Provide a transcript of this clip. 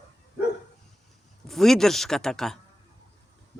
Видержка така.